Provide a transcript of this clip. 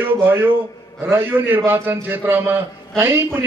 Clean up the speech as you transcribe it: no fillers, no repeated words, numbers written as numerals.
भयो र यो निर्वाचन क्षेत्रमा कहीँ पनि।